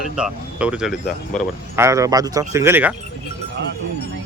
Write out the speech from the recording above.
10. 44 10, बरोबर. हा बाजूचा सिंगल आहे का?